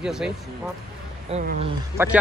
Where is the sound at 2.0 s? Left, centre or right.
Centre.